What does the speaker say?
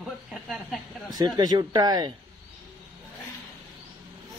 Seat कशी उठताय?